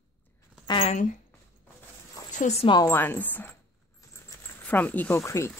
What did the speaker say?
And two small ones from EcoCrete.